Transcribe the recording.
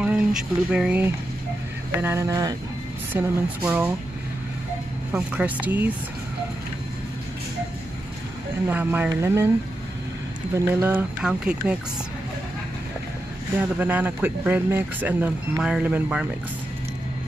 Orange, blueberry, banana nut, cinnamon swirl from Krusteaz. And they have Meyer lemon, vanilla pound cake mix. They have the banana quick bread mix and the Meyer lemon bar mix.